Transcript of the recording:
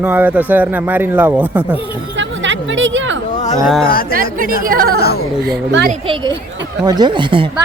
ન આવે તો સરને મારીને લાવો. સમુ દાંત પડી ગયો. હા. દાંત પડી ગયો. પડી ગયો, પડી ગયો. બારી થઈ ગઈ. હું છે.